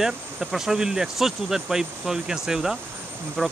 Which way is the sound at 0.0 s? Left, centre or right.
Centre.